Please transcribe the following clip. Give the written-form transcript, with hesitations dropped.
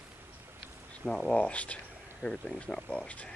It's not lost. Everything's not lost.